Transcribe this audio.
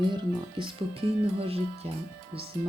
Мирного і спокійного життя у сімейному.